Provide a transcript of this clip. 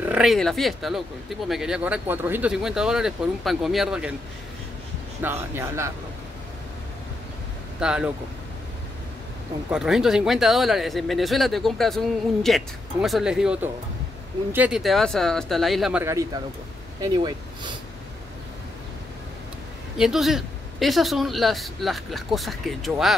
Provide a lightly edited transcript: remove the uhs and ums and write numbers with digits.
Rey de la fiesta, loco. El tipo me quería cobrar $450 por un pan con mierda que... No, ni hablar, loco. Estaba loco. Con $450 en Venezuela te compras un jet. Con eso les digo todo. Un jet y te vas hasta la isla Margarita, loco. Anyway. Y entonces, esas son las cosas que yo hago.